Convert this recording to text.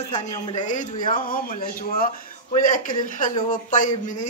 ثاني يوم العيد وياهم والأجواء والأكل الحلو والطيب من.